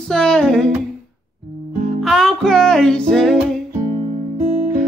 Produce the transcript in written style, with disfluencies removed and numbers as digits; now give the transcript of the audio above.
Say I'm crazy.